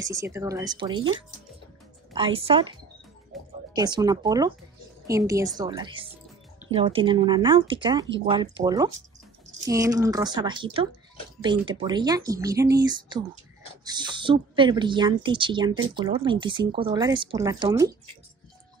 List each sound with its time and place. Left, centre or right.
0.0 s speech: centre
2.1 s speech: centre
3.3 s music: centre
3.7 s speech: centre